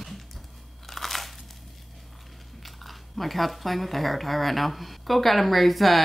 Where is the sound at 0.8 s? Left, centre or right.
Centre.